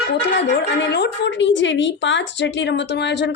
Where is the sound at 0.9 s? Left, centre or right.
Left.